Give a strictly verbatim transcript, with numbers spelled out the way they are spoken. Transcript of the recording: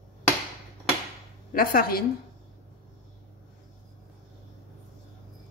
La farine.